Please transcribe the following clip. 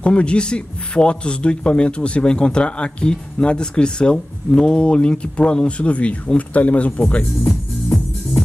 Como eu disse, fotos do equipamento você vai encontrar aqui na descrição, no link pro anúncio do vídeo. Vamos escutar ele mais um pouco aí.